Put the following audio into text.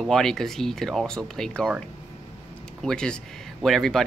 Nnadi because he could also play guard, which is what everybody